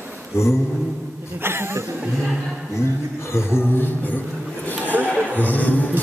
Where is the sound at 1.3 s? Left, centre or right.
Right.